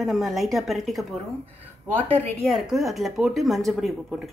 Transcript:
நம்ம லைட்டாக பிரட்டிக்க போகிறோம். வாட்டர் ரெடியாக இருக்குது, அதில் போட்டு மஞ்சள் பொடி உப்பு போட்டுக்கலாம்.